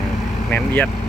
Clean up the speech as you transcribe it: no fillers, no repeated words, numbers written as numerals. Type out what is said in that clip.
แน่นเอียด